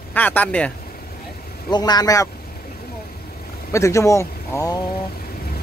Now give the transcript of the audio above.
5 ตันเนี่ย ลงนานไหมครับ ไม่ถึงชั่วโมง อ๋อ